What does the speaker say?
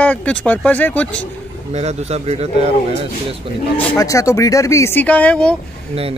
कुछ पर्पस है कुछ? मेरा दूसरा ब्रीडर तैयार हो गया ना, इसलिए इसको निकाला। अच्छा, तो ब्रीडर भी इसी का है वो? नहीं।